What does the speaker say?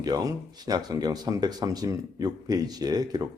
신약성경 336페이지에 기록되어